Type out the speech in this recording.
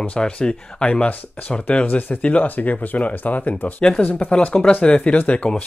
Vamos a ver si hay más sorteos de este estilo, así que pues bueno, estad atentos. Y antes de empezar las compras, he de deciros de, como